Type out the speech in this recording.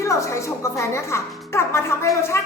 ที่เราใช้ชงกาแฟเนี่ยค่ะ กลับมาทำให้รสชาติ